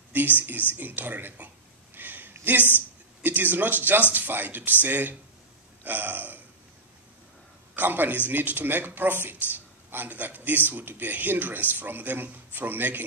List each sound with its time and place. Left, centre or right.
0.1 s a man's voice: right
2.0 s a sound: right
3.2 s a man's voice: right
7.7 s a man's voice: right